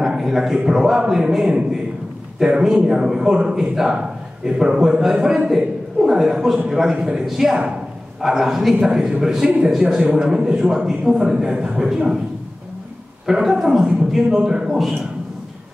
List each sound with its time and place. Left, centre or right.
0.0 s a man's voice: centre
13.3 s a man's voice: centre